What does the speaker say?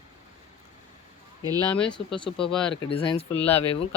எல்லாமே சூப்பர் சூப்பராக இருக்குது. டிசைன்ஸ் ஃபுல்லாகவேவும்.